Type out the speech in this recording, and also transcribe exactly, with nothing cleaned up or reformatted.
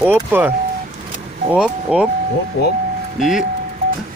Опа. Оп, оп. Оп, оп. И.